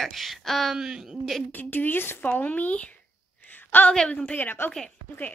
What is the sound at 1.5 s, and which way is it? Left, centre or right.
Speech, left.